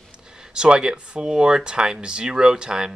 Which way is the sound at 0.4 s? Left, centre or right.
Right.